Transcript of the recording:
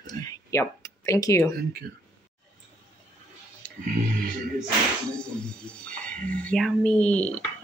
Yep. Thank you. Thank you. Yummy.